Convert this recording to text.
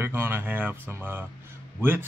They're gonna have some wood.